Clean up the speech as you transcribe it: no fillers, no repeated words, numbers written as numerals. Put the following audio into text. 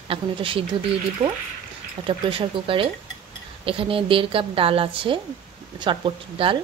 এখন এটা সিদ্ধ দিয়ে দিব একটা প্রেশার কুকারে। এখানে 1.5 কাপ ডাল আছে, চটপটির ডাল।